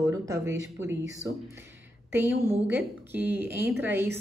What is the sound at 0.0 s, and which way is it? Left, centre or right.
Speech, centre.